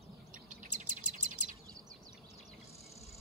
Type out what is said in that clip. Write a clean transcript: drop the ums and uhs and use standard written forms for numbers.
(no speech)